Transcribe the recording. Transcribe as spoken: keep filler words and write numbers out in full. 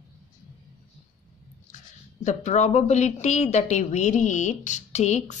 The probability that a variate takes.